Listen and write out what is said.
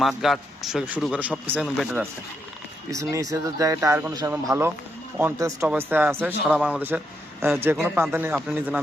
মাঠঘাট শুরু করে সব কিছু একদম বেটার আছে। পিছনে নিচে যে টায়ার কন্ডিশন একদম ভালো, অন টেস্ট অবস্থায় আছে। সারা বাংলাদেশের যে কোনো প্রান্তে আপনি নিজে।